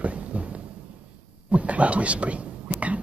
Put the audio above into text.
We are whispering. We can't.